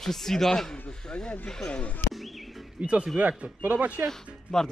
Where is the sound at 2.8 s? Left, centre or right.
Right.